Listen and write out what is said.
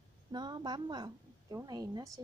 Nó bám vào chỗ này nó sẽ.